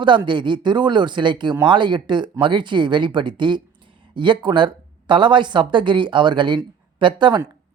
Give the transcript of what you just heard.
20ஆம் தேதி திருவள்ளுவர் சிலைக்கு மாலையிட்டு மகிழ்ச்சியை வெளிப்படுத்தி இயக்குனர் தளவாய் சப்தகிரி அவர்களின் பெத்தவன்.